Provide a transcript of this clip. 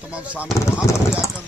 तमाम शामिल वहाँ पर भी आकर।